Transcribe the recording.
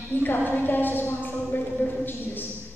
You got three guys just want to celebrate the birth of Jesus.